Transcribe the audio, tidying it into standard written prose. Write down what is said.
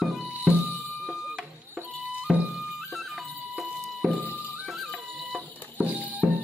(no speech)